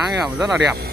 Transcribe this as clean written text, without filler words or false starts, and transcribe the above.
Rất là đẹp.